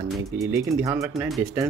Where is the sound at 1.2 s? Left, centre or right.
Centre.